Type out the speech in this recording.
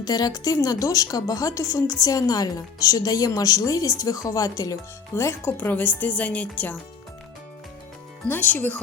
Інтерактивна дошка багатофункціональна, що дає можливість вихователю легко провести заняття. Наші